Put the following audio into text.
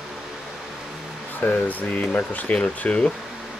Says the Microscanner 2.